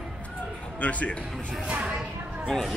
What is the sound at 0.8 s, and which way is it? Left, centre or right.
Speech, left.